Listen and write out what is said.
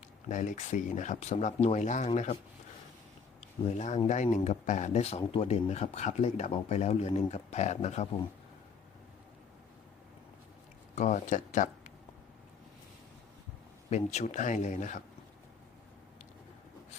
ได้เลข 4 นะครับสำหรับหน่วยล่างนะครับ หน่วยล่างได้ 1 กับ 8 ได้ 2 ตัวเด่นนะครับ คัดเลขดับออกไปแล้วเหลือ 1 กับ 8 นะครับผม ก็จะจับเป็นชุดให้เลยนะครับ